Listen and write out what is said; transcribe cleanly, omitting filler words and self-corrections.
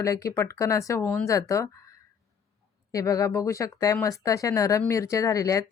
की पटकन असं होऊन जातं. हे बघा, बघू शकताय मस्त अशा नरम मिरच्या झालेल्या आहेत.